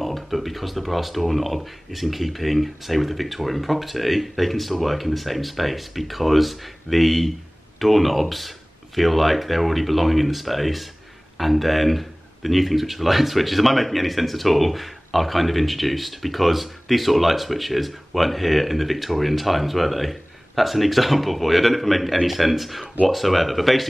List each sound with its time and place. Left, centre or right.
0.0 s speech: centre